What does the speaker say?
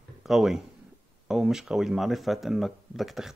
قوي أو مش قوي، لمعرفة انك بدك.